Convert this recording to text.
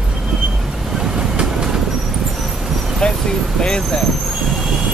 Taxi 40.